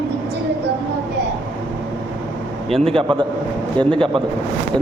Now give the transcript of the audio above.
గిచ్చలు గమ్మోటే. ఎందుకు?